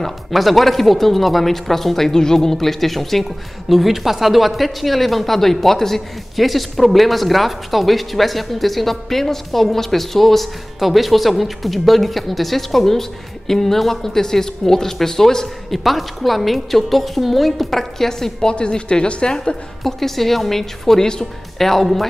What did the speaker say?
Mas agora que voltando novamente para o assunto aí do jogo no PlayStation 5, no vídeo passado eu até tinha levantado a hipótese que esses problemas gráficos talvez estivessem acontecendo apenas com algumas pessoas, talvez fosse algum tipo de bug que acontecesse com alguns e não acontecesse com outras pessoas, e particularmente eu torço muito para que essa hipótese esteja certa, porque se realmente for isso, é algo mais